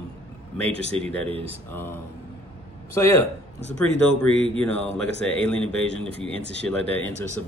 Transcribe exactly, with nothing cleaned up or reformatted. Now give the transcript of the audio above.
Major city, that is. Um, so yeah, it's a pretty dope read. You know, like I said, alien invasion. If you into shit like that, into